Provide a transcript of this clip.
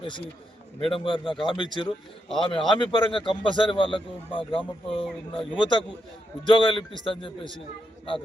చెప్పేసి మేడం గారు నాకు హామీ ఇచ్చారు. ఆమె హామీ పరంగా కంపల్సరీ వాళ్ళకు మా గ్రామ ఉన్న యువతకు ఉద్యోగాలు ఇప్పిస్తా అని చెప్పేసి నాకు.